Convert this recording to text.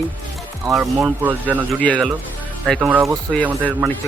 আমার মন পুরো যেন জুড়িয়ে গেল। তাই তোমরা অবশ্যই আমাদের মানিকচক।